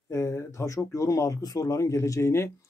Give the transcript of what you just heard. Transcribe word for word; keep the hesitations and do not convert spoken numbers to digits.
e, daha çok yorum ağırlıklı soruların geleceğini.